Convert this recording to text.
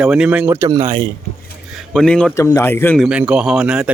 แต่วันนี้ไม่งดจำหน่าย วันนี้งดจำหน่ายเครื่องดื่มแอลกอฮอล์นะแต่